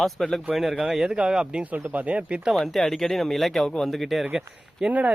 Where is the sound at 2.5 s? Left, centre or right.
Centre.